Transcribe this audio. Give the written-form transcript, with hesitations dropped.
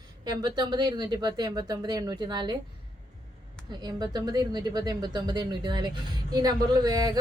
89210 89804, 89210 89804. ഈ നമ്പറിൽ വേഗം.